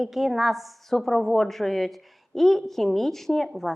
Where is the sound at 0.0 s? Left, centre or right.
Centre.